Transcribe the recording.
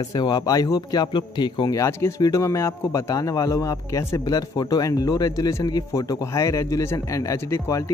कैसे हो आप? I hope कि आप लोग ठीक होंगे। आज की इस वीडियो में मैं आपको बताने वाला हूँ आप कैसे blur photo and low resolution की फोटो को high resolution and HD quality।